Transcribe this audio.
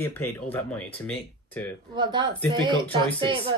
Paid all that money to make Well, that's difficult choices. That's it.